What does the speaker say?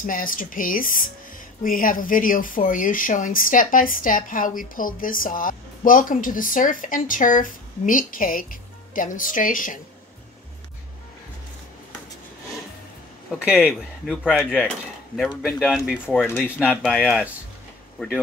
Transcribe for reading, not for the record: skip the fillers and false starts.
Masterpiece. We have a video for you showing step by step how we pulled this off. Welcome to the Surf and Turf Meat Cake demonstration. Okay, new project. Never been done before, at least not by us. We're doing